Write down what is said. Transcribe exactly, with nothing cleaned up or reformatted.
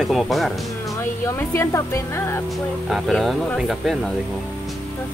Cómo pagar. No, y yo me siento apenada, pues. Ah, pero no tenga pena, dijo.